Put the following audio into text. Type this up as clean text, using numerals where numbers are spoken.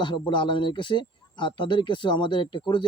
রাব্বুল আলামিনের কাছে, আর তাদের কাছে আমাদের একটা।